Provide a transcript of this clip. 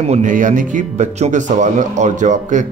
मुन्ने यानी कि बच्चों के सवाल और जवाब के।